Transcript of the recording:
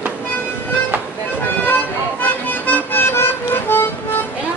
(no speech)